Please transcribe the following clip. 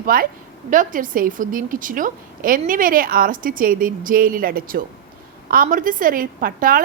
Doctor Saifuddin Kitchlew എന്നിവരെ arrest ചെയ്ത് ജയിലിലടച്ചു. അമൃത്സറിൽ പട്ടാള.